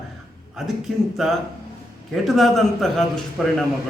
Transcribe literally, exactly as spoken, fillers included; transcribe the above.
ಅದಕ್ಕಿಂತ ಕೆಟ್ಟದಾದಂತಹ ದುಷ್ಪರಿಣಾಮಗಳು.